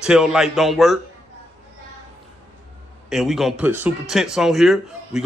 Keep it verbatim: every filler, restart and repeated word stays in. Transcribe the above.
Tail light don't work. And we gonna put super tints on here. We